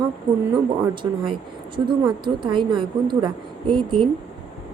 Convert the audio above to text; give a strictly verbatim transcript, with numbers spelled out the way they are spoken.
পুণ্য অর্জন হয়। শুধুমাত্র তাই নয় বন্ধুরা, এই দিন।